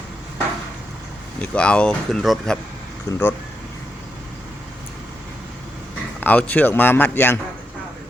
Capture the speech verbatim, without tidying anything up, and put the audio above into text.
นี่ก็เอาขึ้นรถครับ ขึ้นรถ เอาเชือกมามัดยัง